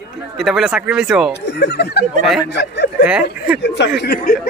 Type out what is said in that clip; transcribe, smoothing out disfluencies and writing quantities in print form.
কিতা বলে চাকরি পাইছো? হ্যাঁ?